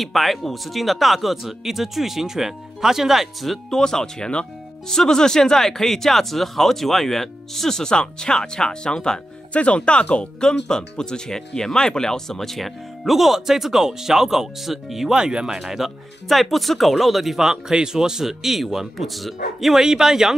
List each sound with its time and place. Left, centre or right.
0.0 s speech: centre
3.7 s speech: left
7.9 s speech: left
9.5 s speech: left
10.4 s speech: left; by 15.1 s centre
15.1 s speech: right
16.3 s speech: centre
17.4 s speech: right; by 19.8 s centre
19.8 s speech: centre